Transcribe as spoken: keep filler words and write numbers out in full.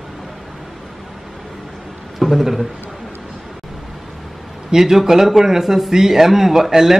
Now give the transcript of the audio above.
बंद कर दे। ये जो कलर कोड है ना sir, C M L.